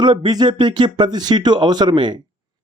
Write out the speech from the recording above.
బీజేపీకి ప్రతి సీటు అవసరమే.